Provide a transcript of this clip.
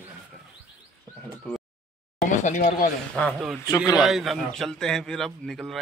शनिवार को आ जाएंगे। हाँ, तो शुक्रवार हम चलते हैं फिर, अब निकल रहे।